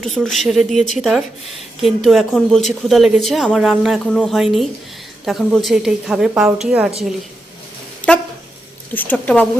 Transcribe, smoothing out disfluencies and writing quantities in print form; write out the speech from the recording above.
টোসল সেরে দিয়েছি তার, কিন্তু এখন বলছে ক্ষুধা লেগেছে, আমার রান্না এখনও হয়নি। তো এখন বলছে এটাই খাবে, পাউরুটি আর জেলি। টাক দুষ্ট একটা বাবু।